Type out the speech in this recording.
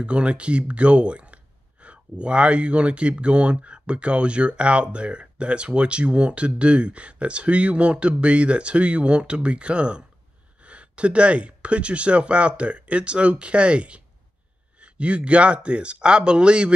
You're going to keep going. Why are you going to keep going? Because you're out there. That's what you want to do. That's who you want to be. That's who you want to become. Today, put yourself out there. It's okay. You got this. I believe